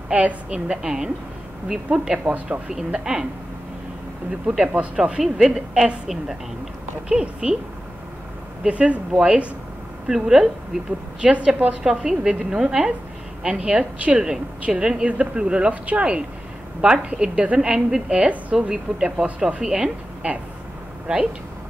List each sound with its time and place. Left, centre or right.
0.1 s speech: right
2.3 s speech: right
2.9 s speech: centre
4.3 s speech: centre
5.2 s speech: centre
7.1 s speech: centre
8.6 s speech: right
10.0 s speech: centre
11.1 s speech: right
11.8 s speech: centre
17.7 s speech: centre
18.2 s speech: right